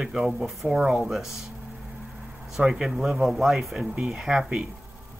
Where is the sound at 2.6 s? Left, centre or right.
Centre.